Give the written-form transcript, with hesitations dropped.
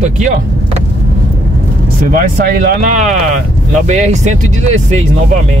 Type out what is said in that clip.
Aqui, ó. Você vai sair lá na BR-116 novamente.